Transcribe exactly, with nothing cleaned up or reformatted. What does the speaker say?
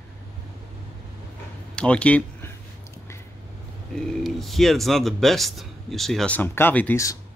Okay, here it's not the best. You see, it has some cavities.